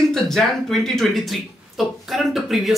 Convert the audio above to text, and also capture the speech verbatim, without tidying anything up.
Jan twenty twenty three. तो current previous.